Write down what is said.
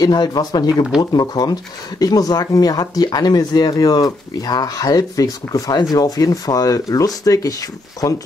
Inhalt, was man hier geboten bekommt. Ich muss sagen, mir hat die Anime-Serie ja halbwegs gut gefallen. Sie war auf jeden Fall lustig. Ich konnte